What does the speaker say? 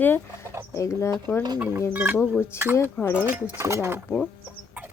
এগুলো এখন নিয়ে নেবো গুছিয়ে, ঘরে গুছিয়ে রাখবো।